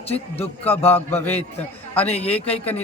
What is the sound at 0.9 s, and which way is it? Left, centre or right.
Speech, centre.